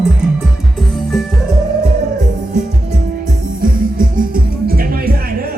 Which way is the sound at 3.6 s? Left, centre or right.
Right.